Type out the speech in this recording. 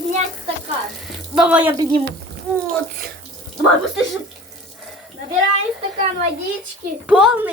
Піднять стакан. Давай я підніму. Вот. Давай быстрее. Набираем стакан водички. Полный.